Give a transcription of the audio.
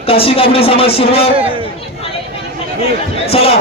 काशी कापडी समाज शिरवळ. चला.